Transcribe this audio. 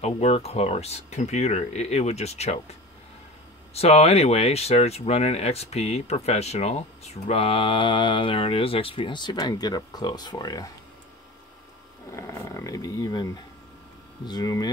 A workhorse computer. It would just choke. So anyway, she starts running XP Professional. There it is, XP. Let's see if I can get up close for you. Maybe even zoom in.